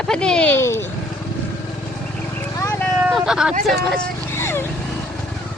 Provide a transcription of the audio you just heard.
Phai di. Hello.